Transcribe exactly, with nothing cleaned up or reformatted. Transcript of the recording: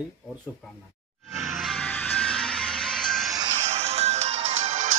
और शुभकामना।